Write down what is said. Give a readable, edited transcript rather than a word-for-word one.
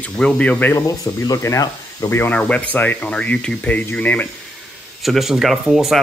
Will be available, so be looking out. It'll be on our website, on our YouTube page, you name it. So this one's got a full side.